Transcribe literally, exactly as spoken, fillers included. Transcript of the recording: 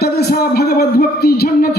তদসা ভগবদ্ভক্তি। ঝন্নথ।